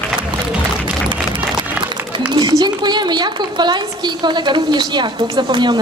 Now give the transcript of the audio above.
Dziękujemy. Jakub Wolański i kolega również Jakub, zapomniałam.